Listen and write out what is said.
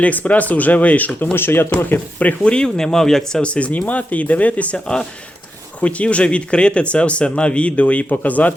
Аліекспресу вже вийшов, тому що я трохи прихворів, не мав як це все знімати і дивитися, а хотів вже відкрити це все на відео і показати.